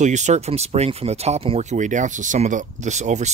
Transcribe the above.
So you start from spraying from the top and work your way down. So some of this over.